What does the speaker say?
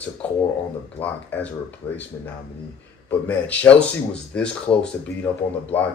Takora on the Block as a replacement nominee. But man, Chelsea was this close to being up on the block.